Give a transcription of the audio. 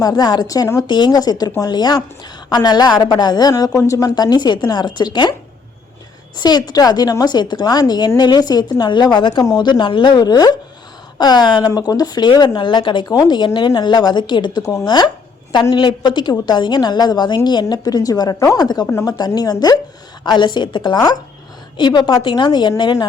மாதிரி தான் அரைச்சேன். என்னமோ தேங்காய் சேர்த்துருக்கோம் இல்லையா, அதனால் அரைப்படாது. அதனால் கொஞ்சமாக தண்ணி சேர்த்து நான் அரைச்சிருக்கேன். சேர்த்துட்டு அதையும் நம்ம சேர்த்துக்கலாம். இந்த எண்ணெயிலே சேர்த்து நல்லா வதக்கும் போது நல்ல ஒரு நமக்கு வந்து ஃப்ளேவர் நல்லா கிடைக்கும். இந்த எண்ணெயிலே நல்லா வதக்கி எடுத்துக்கோங்க. தண்ணியில் இப்போதைக்கு ஊற்றாதீங்க, நல்லா அது வதங்கி எண்ணெய் பிரிஞ்சு வரட்டும். அதுக்கப்புறம் நம்ம தண்ணி வந்து அதில் சேர்த்துக்கலாம். இப்போ பார்த்திங்கன்னா அந்த எண்ணெயில்.